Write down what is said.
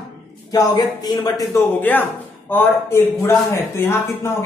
क्या हो गया, 3/2 हो गया, और एक गुणा है तो यहाँ कितना हो गया?